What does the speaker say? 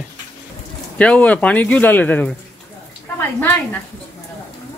क्या हुआ है? पानी क्यों डाले तेरे पे? તમારી માય નાખ્યું.